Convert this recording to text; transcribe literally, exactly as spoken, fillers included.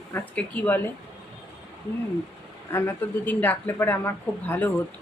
আজকে কি বলে। হুম, আমরা তো দুদিন ডাকলে পরে আমার খুব ভালো হতো।